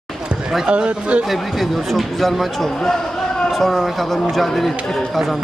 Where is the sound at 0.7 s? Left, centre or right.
Right.